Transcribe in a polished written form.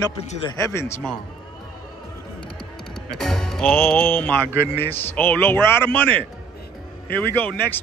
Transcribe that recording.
Up into the heavens, Mom. Oh my goodness. Oh, no, we're out of money. Here we go. Next.